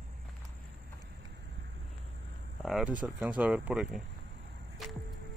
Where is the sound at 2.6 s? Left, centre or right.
Centre.